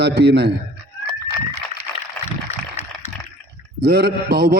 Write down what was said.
P नाही. जर भाऊ.